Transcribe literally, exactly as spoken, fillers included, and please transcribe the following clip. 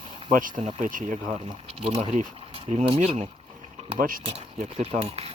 Бачите на печі, як гарно, бо нагрів рівномірний. І бачите, як титан.